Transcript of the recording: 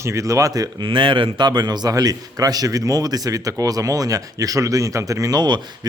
Відливати нерентабельно взагалі. Краще відмовитися від такого замовлення, якщо людині там терміново.